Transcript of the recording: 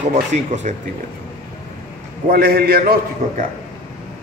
1,5 centímetros. ¿Cuál es el diagnóstico acá?